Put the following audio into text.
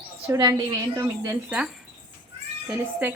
చూడండి, ఇవేంటో మీకు తెలుసా? తెలిస్తే.